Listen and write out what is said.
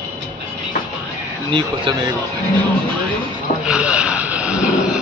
Niko Tsamegu.